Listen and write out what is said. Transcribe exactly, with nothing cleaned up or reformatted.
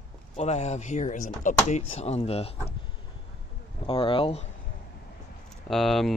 What I have here is an update on the R L. Um,